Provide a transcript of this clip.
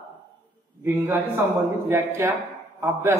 भिंगाशी संबंधित व्याख्या अभ्यास.